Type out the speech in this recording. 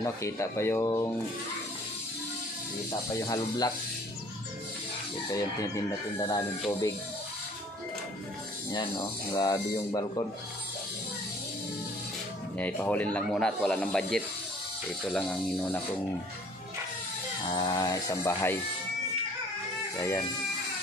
No, kita pa yung hollow block. Ito yung tinitinda-tinda namin tubig. Yan, oh, grabe yung balkon. Yan, ipahulin lang muna at wala nang budget. Ito lang ang inuna kong isang bahay. Ayan.